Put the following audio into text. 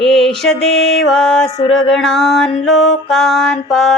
एष देवासुरगणान् लोकान्.